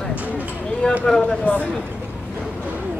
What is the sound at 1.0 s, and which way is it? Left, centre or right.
Speech, centre.